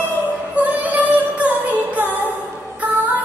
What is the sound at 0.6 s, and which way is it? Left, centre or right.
Female singing, right.